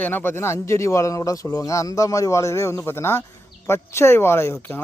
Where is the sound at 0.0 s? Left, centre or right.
Left.